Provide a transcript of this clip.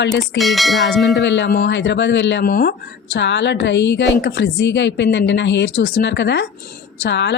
హాలిడేస్కి రాజమండ్రి వెళ్ళాము, హైదరాబాద్ వెళ్ళాము. చాలా డ్రైగా ఇంకా ఫ్రిజ్జీగా అయిపోయిందండి నా హెయిర్. చూస్తున్నారు కదా, చాలా.